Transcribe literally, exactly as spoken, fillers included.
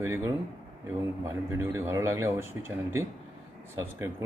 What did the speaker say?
তৈরি করুন এবং ভালো ভিডিওটি ভালো লাগলে অবশ্যই চ্যানেলটি সাবস্ক্রাইব করুন।